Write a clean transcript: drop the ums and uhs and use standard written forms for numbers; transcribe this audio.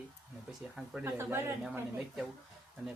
અને પછી સાંજ પડી જાય એટલે મહેમાનને મેકી આવું અને.